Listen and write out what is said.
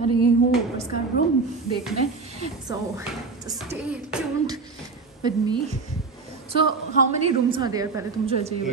रही हूँ उसका रूम देखने, so stay tuned with me. So how many rooms are there? पहले तुम मुझे चाहिए।